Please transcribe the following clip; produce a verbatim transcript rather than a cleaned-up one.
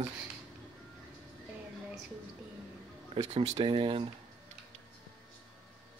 And ice cream stand. Ice cream stand.